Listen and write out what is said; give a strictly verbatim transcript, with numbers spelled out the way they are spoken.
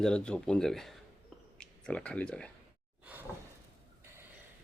जरा झोपून जाऊया. चला, खाली जाऊया.